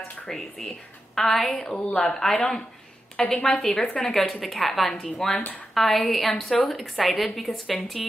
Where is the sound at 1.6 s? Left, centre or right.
Centre.